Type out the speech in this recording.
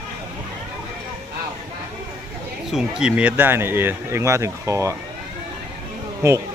สูงกี่เมตรได้เนี่ยเอ เองว่าถึงคออะ6